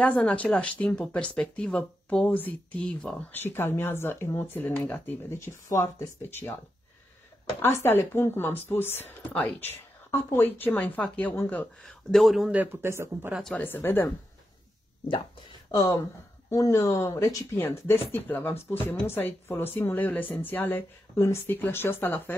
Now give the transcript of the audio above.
Creează în același timp o perspectivă pozitivă și calmează emoțiile negative. Deci e foarte special. Astea le pun, cum am spus, aici. Apoi, ce mai fac eu încă, de oriunde puteți să cumpărați, oare să vedem? Da. Un recipient de sticlă, v-am spus, e musai, folosim uleiurile esențiale în sticlă și ăsta la fel.